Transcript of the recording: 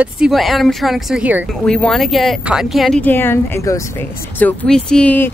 Let's see what animatronics are here. We want to get Cotton Candy Dan and Ghostface. So if we see